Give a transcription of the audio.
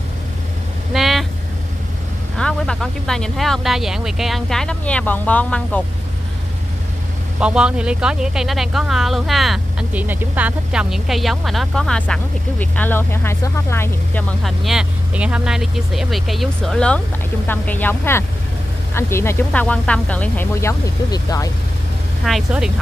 Nè. Đó, quý bà con chúng ta nhìn thấy không, đa dạng về cây ăn trái lắm nha, bòn bon, măng cụt. Bòn bon thì Ly có những cái cây nó đang có hoa luôn ha. Anh chị nào chúng ta thích trồng những cây giống mà nó có hoa sẵn thì cứ việc alo theo hai số hotline hiện trên màn hình nha. Thì ngày hôm nay Ly chia sẻ về cây vú sữa lớn tại trung tâm cây giống ha. Anh chị nào chúng ta quan tâm cần liên hệ mua giống thì cứ việc gọi hai số điện thoại.